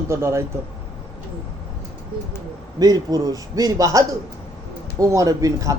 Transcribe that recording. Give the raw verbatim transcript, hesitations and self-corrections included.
ডরাইতো। বীর পুরুষ, বীর বাহাদুর উমর বিন খাত্তাব।